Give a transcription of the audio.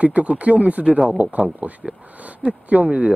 結局清水寺を観光して、で、清水寺。